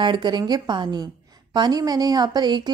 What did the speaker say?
Add करेंगे पानी। पानी मैंने यहाँ पर 1